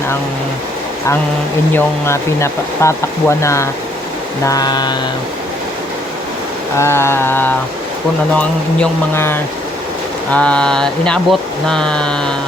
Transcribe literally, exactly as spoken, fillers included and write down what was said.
Ang ang inyong uh, pinapatakbuhan na na ah, kung ano ang inyong mga ah, inaabot na.